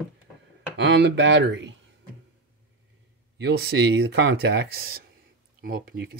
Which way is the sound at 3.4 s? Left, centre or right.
Right.